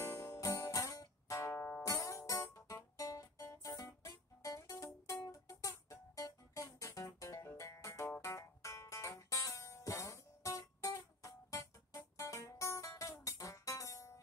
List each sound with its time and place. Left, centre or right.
0.0 s music: left